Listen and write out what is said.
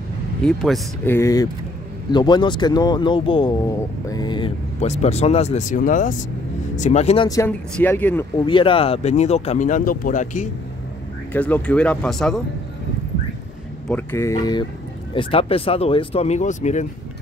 Y pues lo bueno es que no hubo pues personas lesionadas. ¿Se imaginan si alguien hubiera venido caminando por aquí? ¿Qué es lo que hubiera pasado? Porque está pesado esto, amigos, miren.